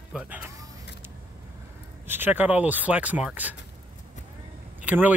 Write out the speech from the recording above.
But just check out all those flex marks. You can really